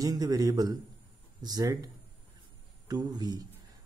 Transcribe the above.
Changing the variable z to v.